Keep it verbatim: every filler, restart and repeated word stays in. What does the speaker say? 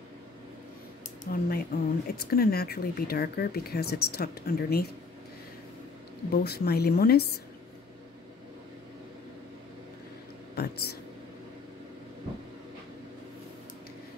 On my own. It's gonna naturally be darker because it's tucked underneath both my limones, but